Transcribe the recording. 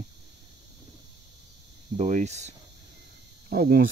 Dois. Alguns.